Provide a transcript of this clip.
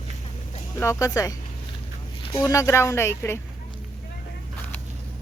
लॉकच आहे. पूर्ण ग्राउंड आहे इकडे.